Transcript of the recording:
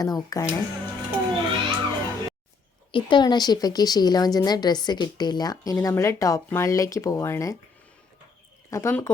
നോക്കുകയാണ്. ഇത്തവണ ഷിഫയ്ക്ക് ഷീലോഞ്ചിന്ന് ഡ്രസ്സ് കിട്ടിയില്ല. ഇനി നമ്മൾ ടോപ്പ് മാളിലേക്ക് പോവാണ്. അപ്പം.